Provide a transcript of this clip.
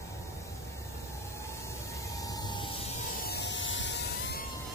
(no speech)